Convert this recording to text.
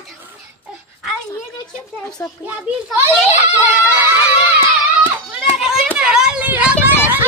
ये देखिए फ्रेंड्स, ये अभी।